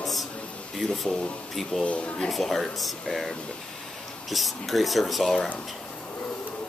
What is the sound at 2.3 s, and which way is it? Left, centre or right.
Speech, centre.